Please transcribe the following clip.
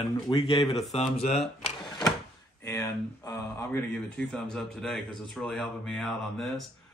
And we gave it a thumbs up, and I'm going to give it two thumbs up today because it's really helping me out on this.